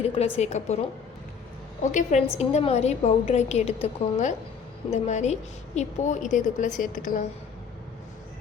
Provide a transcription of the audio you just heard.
இதுக்குள்ளே சேர்க்க போகிறோம். ஓகே ஃப்ரெண்ட்ஸ், இந்த மாதிரி பவுட்ராக்கி எடுத்துக்கோங்க. இந்த மாதிரி இப்போது இதை இதுக்குள்ளே சேர்த்துக்கலாம்.